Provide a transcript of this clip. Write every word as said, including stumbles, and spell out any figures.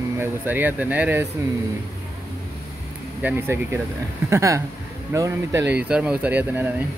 Me gustaría tener es... Ya ni sé qué quiero tener. No, uno mi televisor me gustaría tener a mí.